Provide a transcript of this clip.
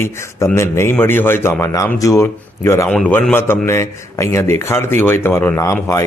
તમને નહીં મળી હોય તો આમાં નામ જુઓ. જો રાઉન્ડ વનમાં તમને અહીંયા દેખાડતી હોય, તમારું નામ હોય.